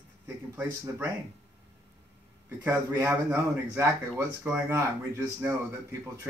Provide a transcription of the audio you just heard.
taking place in the brain, because we haven't known exactly what's going on. We just know that people